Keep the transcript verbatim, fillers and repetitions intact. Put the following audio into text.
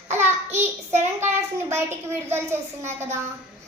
అలా ఈ సెవెన్ కలర్స్ని బయటికి విడుదల చేస్తున్నాయి కదా.